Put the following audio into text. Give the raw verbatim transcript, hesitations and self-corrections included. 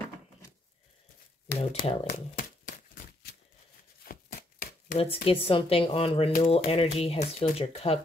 No telling. Let's get something on renewal energy has filled your cup.